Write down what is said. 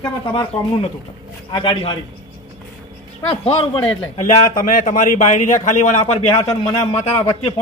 પણ તમારે કોમનું નતું, આ ગાડી હારી. પણ ફોર પડે એટલે. એટલે આ તમે તમારી બાયડીને ખાલી વાળા પર બેહાર છો ને મને માતાના વચ્ચે.